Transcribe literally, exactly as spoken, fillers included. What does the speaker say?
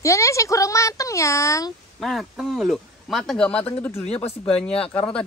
Ya ini sih kurang mateng yang. Mateng loh. Mateng nggak mateng itu durinya pasti banyak karena tadi.